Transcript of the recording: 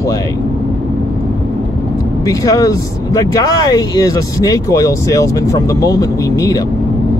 Play. Because the guy is a snake oil salesman from the moment we meet him.